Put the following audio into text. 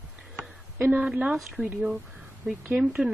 In our last video, we came to